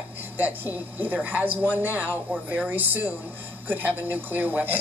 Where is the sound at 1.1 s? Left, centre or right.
Right.